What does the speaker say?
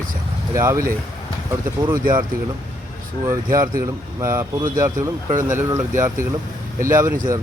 രാവിലെ അവിടുത്തെ പൂർവ്വ വിദ്യാർത്ഥികളും ഇപ്പോഴും നിലവിലുള്ള വിദ്യാർത്ഥികളും എല്ലാവരും ചേർന്ന്.